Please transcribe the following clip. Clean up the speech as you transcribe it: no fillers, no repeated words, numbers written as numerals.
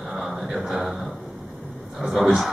Это разработчик.